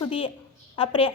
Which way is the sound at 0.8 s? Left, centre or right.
Left.